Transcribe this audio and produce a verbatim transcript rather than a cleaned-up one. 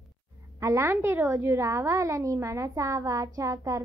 అలాంటి రోజు రావాలని మనసా వాచా కర్మ.